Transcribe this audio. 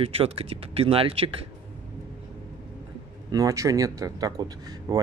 Четко, типа пенальчик. Ну а чё нет-то? Так вот.